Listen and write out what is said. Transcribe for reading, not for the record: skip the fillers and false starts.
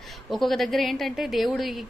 ఒక్కొక్క దగ్గర ఏంటంటే దేవుడి.